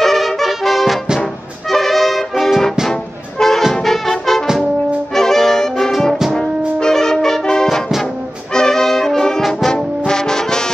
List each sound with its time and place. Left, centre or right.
0.0 s music: centre
3.7 s brass instrument: centre
5.1 s music: centre
6.8 s brass instrument: centre